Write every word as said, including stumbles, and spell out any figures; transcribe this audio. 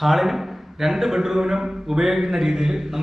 ഹാളിനും രണ്ട് ബെഡ്റൂമിനും ഉപയോഗിക്കുന്ന രീതിയിൽ.